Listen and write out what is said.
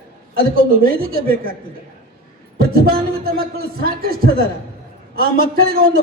ಅದಕ್ಕೊಂದು ವೇದಿಕೆ ಬೇಕಾಗ್ತದೆ. ಪ್ರತಿಭಾನ್ವಿತ ಮಕ್ಕಳು ಸಾಕಷ್ಟು ಅದಾರ. ಆ ಮಕ್ಕಳಿಗೆ ಒಂದು.